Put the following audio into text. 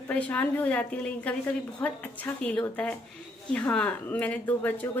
परेशान भी हो जाती हूँ, लेकिन कभी कभी बहुत अच्छा फील होता है कि हाँ, मैंने दो बच्चों को।